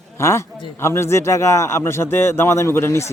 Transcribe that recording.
হ্যাঁ, আপনার যে টাকা আপনার সাথে দামাদামি করে নিছি।